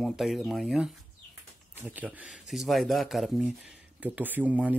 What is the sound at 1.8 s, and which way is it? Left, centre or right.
Speech, right.